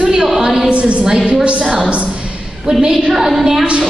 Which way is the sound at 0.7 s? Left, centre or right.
Right.